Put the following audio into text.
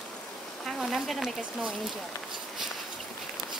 Hang on, I'm gonna make a snow angel.